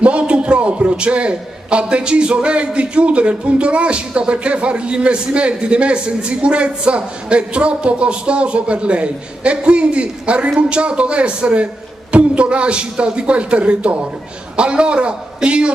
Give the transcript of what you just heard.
Motu proprio, cioè ha deciso lei di chiudere il punto nascita perché fare gli investimenti di messa in sicurezza è troppo costoso per lei e quindi ha rinunciato ad essere punto nascita di quel territorio. Allora io